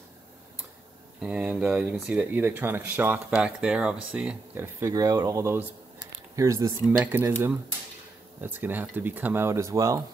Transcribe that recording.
And you can see the electronic shock back there, obviously. Got to figure out all those. Here's this mechanism that's going to have to be come out as well.